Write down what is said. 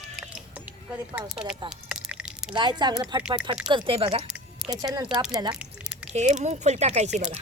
कधी पावसाळ्यात आता राय चांगलं फटफट फट करते बघा. त्याच्यानंतर आपल्याला हे मुंगफल टाकायची बघा.